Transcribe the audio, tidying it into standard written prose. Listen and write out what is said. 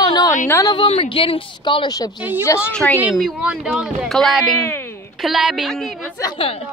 No, none of them are getting scholarships. It's just training. Gave me $1. Collabing. Collabing.